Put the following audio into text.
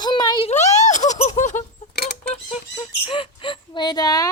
มาอีกแล้ว ไม่ได้